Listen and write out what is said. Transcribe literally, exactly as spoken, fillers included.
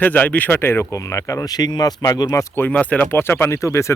যায়, বিষয়টা এরকম না। কারণ শিং মাছ, মাগুর মাছ, কই মাছ এরা পচা পানিতেও বেঁচে।